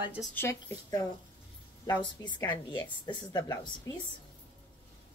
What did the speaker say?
I'll just check if the blouse piece can be, yes, this is the blouse piece.